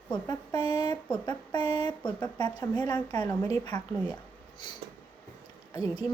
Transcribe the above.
ปวดแป๊บๆปวดแป๊บๆปวดแป๊บๆทำให้ร่างกายเราไม่ได้พักเลยอะ อย่างที่